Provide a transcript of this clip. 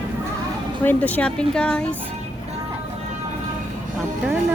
Window shopping, guys. After.